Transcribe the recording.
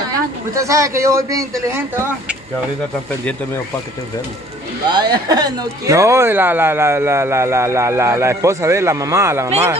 Usted sabe que yo soy bien inteligente, ¿va? Que ahorita están pendientes, mi papá, que está enfermo. Vaya, no quiero. No, la esposa de él, la mamá, la mamá.